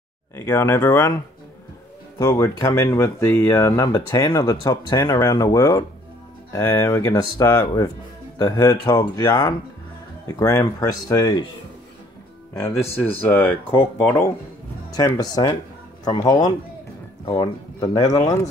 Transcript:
How you going, everyone? Thought we'd come in with the number 10 of the top 10 around the world. And we're going to start with the Hertog Jan, the Grand Prestige. Now this is a cork bottle, 10% from Holland, or the Netherlands.